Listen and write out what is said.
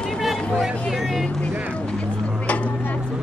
Be ready for it, Kieran.